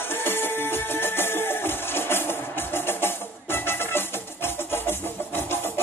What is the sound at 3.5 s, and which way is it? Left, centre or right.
Music, left.